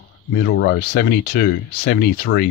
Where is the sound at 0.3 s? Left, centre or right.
Left.